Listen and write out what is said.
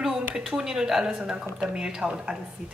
Blumen, Petunien und alles und dann kommt der Mehltau und alles sieht